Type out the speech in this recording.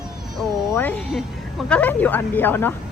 โอ้ย มันก็เล่นอยู่อันเดียวเนาะ